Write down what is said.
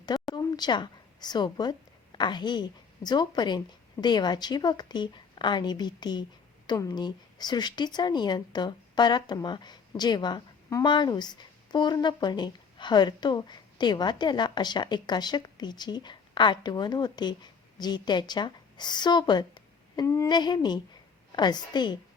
तुमच्या सोबत आहे. जोपर्यंत देवाची भक्ती आणि भीती तुम्ही सृष्टीचा नियंता परात्मा. जेव्हा माणूस पूर्णपणे हरतो, तेव्हा त्याला अशा एका शक्तीची आठवण होते जी त्याच्या सोबत नेहमी असते.